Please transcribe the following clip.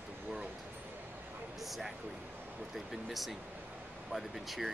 The world exactly what they've been missing, why they've been cheering.